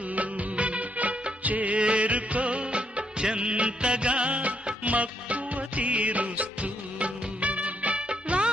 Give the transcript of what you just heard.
చేరుకో చెంతగా మక్కువ తీరుస్తూ.